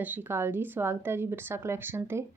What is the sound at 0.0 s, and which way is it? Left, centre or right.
A woman's voice, right.